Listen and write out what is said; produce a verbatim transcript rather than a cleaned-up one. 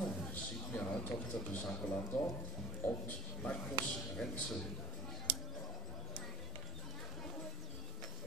Signe Haltoft Sanko Landorf und Markus Renzel.